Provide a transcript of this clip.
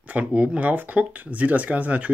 Von oben rauf guckt, sieht das Ganze natürlich